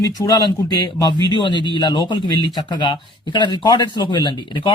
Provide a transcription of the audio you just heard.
మీరు చూడాలనుకుంటే మా వీడియో అనేది ఇలా లోపలికి వెళ్ళి చక్కగా ఇక్కడ రికార్డెడ్స్ లోకి వెళ్ళండి.